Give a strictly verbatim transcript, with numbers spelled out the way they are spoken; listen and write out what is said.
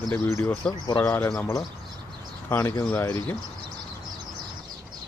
ഇതിന്റെ വീഡിയോസ് പുറകാലെ നമ്മൾ കാണിക്കുന്നതായിരിക്കും.